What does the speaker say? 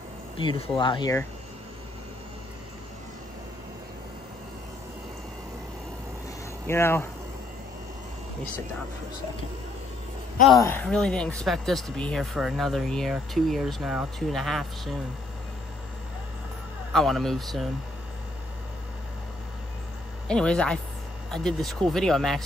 Beautiful out here. You know, let me sit down for a second. Oh, I really didn't expect us to be here for another year. 2 years now, 2.5 soon. I want to move soon. Anyways, I did this cool video at Max.